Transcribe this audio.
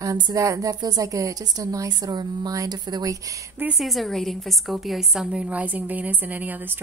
So that feels like just a nice little reminder for the week. This is a reading for Scorpio, Sun, Moon, Rising, Venus, and any other